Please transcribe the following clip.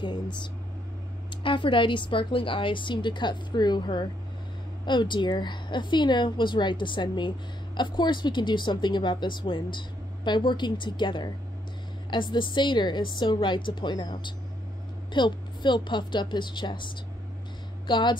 Gains. Aphrodite's sparkling eyes seemed to cut through her. Oh dear, Athena was right to send me. Of course we can do something about this wind. By working together. As the satyr is so right to point out. Phil puffed up his chest. Gods